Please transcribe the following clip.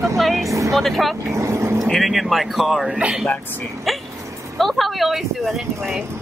Place or the truck. Eating in my car in the back seat. That's how we always do it anyway.